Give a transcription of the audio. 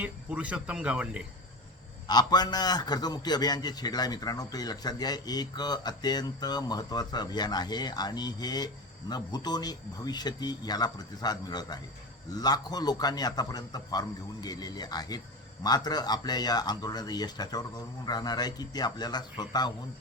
पुरुषोत्तम गावंडे. आपण कर्जमुक्ती अभियान जे छेडला आहे मित्रांनो, ते लक्षात घ्या, एक अत्यंत महत्त्वाचं अभियान आहे आणि हे न भूतोनी भविष्यती याला प्रतिसाद मिळत आहे. लाखो लोकांनी आतापर्यंत फॉर्म घेऊन गेलेले आहेत. मात्र आपल्या या आंदोलनाचं यश त्याच्यावर अवलंबून राहणार आहे की ते आपल्याला स्वतःहून.